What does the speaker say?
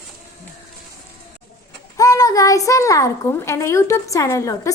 Hello guys, എല്ലാവർക്കും എന്റെ YouTube ചാനലിലോട്ട്.